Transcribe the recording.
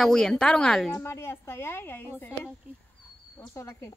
Ahuyentaron al... María hasta allá y ahí se ve. O solo aquí.